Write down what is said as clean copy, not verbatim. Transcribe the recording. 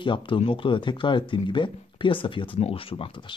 Yaptığı noktada tekrar ettiğim gibi piyasa fiyatını oluşturmaktadır.